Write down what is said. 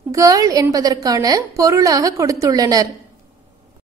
Girl என்பதற்கான பொருளாக கொடுத்துள்ளனர்.